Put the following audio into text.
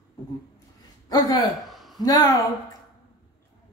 Okay, now.